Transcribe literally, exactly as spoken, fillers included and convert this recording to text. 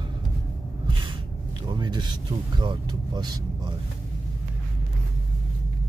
Only this two car to passing by.